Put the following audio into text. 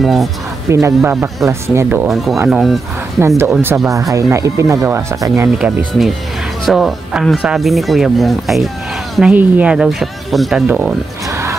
Mo pinagbabaklas niya doon kung anong nandoon sa bahay na ipinagawa sa kanya ni Kabisnes. So, ang sabi ni Kuya Bong ay nahihiya daw siya pupunta doon.